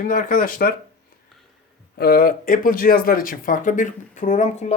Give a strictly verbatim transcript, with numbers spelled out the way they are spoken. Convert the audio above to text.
Şimdi arkadaşlar, e, Apple cihazlar için farklı bir program kullan.